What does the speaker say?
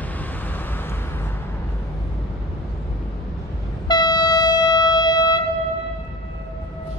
(no speech)